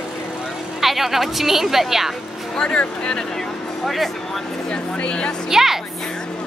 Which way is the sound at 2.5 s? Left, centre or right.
Left.